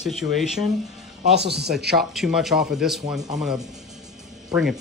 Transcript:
Situation. Also, since I chopped too much off of this one, I'm gonna bring it